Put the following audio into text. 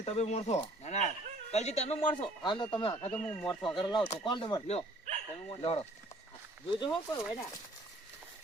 તમે મોરથો. ના ના, કલજી, તમે મોરશો. હા, લો તમે આખા તો હું મોરથો આગળ લાવો તો કોણ તમારે? લ્યો, તમે મોરશો. લડો. જોજો હો, કોઈ હોય ના.